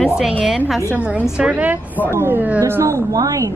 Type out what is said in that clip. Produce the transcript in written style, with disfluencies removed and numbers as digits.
Staying in, have some room service. There's no wine.